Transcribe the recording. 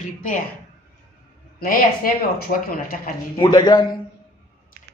Prepare. Na yeye aseme watu wake wanataka nini. Muda gani?